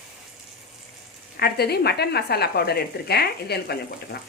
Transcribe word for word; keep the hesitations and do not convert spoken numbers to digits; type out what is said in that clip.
அடுத்தது mutton masala powder எடுத்திருக்கேன். இதுலேருந்து கொஞ்சம் போட்டுக்கலாம்.